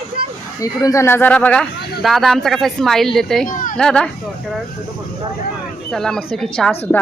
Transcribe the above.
इकडूनचा नजारा बघा. दादा आमचा कसा स्माईल देते ना दादा. चला, मस्त की चहा सुद्धा.